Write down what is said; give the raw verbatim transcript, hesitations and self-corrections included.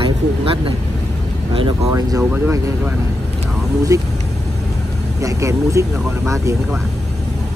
Máy phụ ngắt này. Đấy, nó có đánh dấu mấy cái vạch đây các bạn này. Đó, music. Nhại kèn music là gọi là ba tiếng đấy các bạn.